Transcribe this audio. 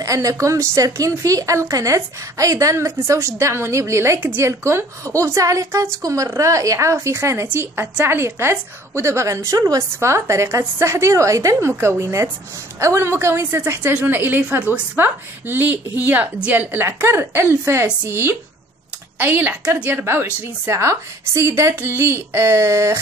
انكم مشتركين في القناة. أيضا ما تنسوش تدعموني ب les likes ديالكم وبتعليقاتكم الرائعة في خانه التعليقات. ودابا غنمشيو للوصفه، طريقه التحضير وأيضا المكونات. أول مكون ستحتاجون إليه في هذه الوصفة اللي هي ديال العكر الفاسي، اي العكر ديال 24 ساعة. سيدات اللي.